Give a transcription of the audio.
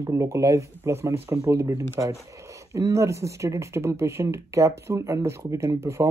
To localize plus minus control the bleeding site. In the resuscitated stable patient, capsule endoscopy can be performed.